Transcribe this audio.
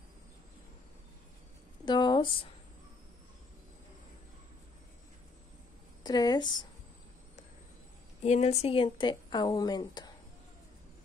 2, 3 y en el siguiente aumento.